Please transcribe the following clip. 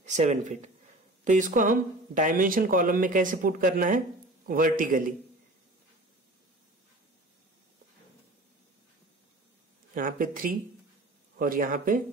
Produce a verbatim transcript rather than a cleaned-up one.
Seven feet. तो इसको हम डायमेंशन कॉलम में कैसे पुट करना है, वर्टिकली। यहाँ पे थ्री और यहाँ पे।